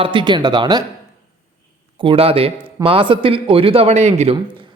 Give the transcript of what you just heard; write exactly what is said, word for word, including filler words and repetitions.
പ്രാർത്ഥിക്കേണ്ടതാണ്. കൂടാതെ മാസത്തിൽ ഒരു തവണയെങ്കിലും.